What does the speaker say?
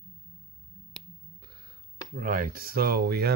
Right, so we have